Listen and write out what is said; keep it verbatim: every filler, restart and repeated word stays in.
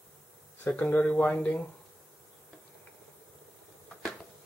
Secondary winding.